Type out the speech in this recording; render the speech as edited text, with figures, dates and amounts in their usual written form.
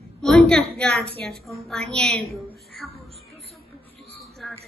Moitas gracias, compañeiros. A vos pola publicidade.